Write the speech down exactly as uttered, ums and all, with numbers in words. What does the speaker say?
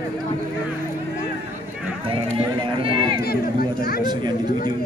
Lemparan bola ada nomor punggung dua tadi maksudnya yang dituju.